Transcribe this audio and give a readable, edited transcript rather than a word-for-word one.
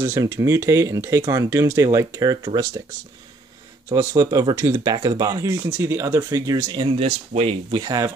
Him to mutate and take on Doomsday-like characteristics. So let's flip over to the back of the box. And here you can see the other figures in this wave. We have